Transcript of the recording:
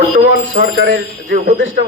বর্তমান সরকারের যে উপদেষ্টা।